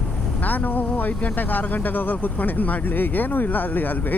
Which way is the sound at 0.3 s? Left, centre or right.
Left.